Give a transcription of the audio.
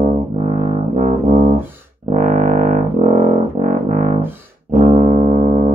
(no speech)